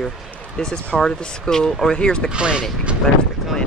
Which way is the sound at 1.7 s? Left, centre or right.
Centre.